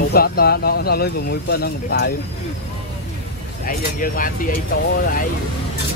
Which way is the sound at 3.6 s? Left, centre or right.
Left.